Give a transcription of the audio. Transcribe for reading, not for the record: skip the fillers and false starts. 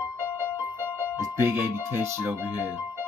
It's big ABK shit over here.